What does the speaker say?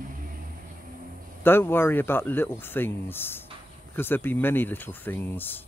Don't worry about little things, because there'll be many little things.